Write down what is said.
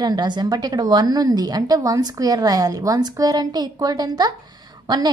అని రాసాం. బట్ ఇక్కడ 1 ఉంది అంటే 1 స్క్వేర్ రాయాలి. 1 స్క్వేర్ అంటే ఈక్వల్ టు ఎంత? 1.